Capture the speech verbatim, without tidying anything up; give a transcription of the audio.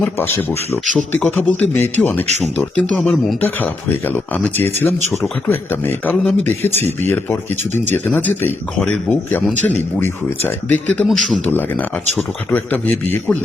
পাশে বসলো। সত্যি কথা বলতে মেয়েটি অনেক সুন্দর, কিন্তু আমার মনটা খারাপ হয়ে গেল। আমি চেয়েছিলাম ছোটখাটো একটা মেয়ে, কারণ আমি দেখেছি বিয়ের পর কিছুদিন যেতে না যেতেই ঘরের বউ কেমন জানি বুড়ি হয়ে যায়, দেখতে তেমন সুন্দর লাগে না। আর ছোটখাটো একটা মেয়ে বিয়ে করলে।